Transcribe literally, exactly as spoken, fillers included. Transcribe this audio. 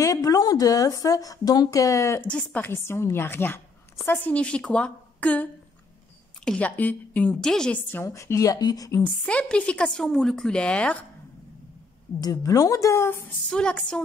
Les blancs d'œufs, donc euh, disparition, il n'y a rien. Ça signifie quoi? Que il y a eu une digestion, il y a eu une simplification moléculaire de blanc d'œuf sous l'action.